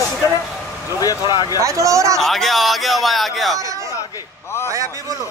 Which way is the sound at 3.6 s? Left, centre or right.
Right.